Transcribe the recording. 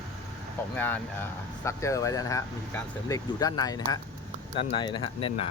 ของงาน structure ไว้แล้วนะฮะมีการเสริมเหล็กอยู่ด้านในนะฮะ ด้านในนะฮะแน่นหนา